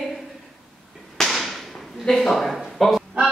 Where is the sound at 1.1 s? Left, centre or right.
Centre.